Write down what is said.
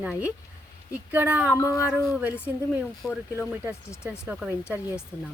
ఇక్కడ అమ్మవారు వెలిసింది. మేము 4 కిలోమీటర్స్ డిస్టెన్స్లో ఒక వెంచర్ చేస్తున్నాము.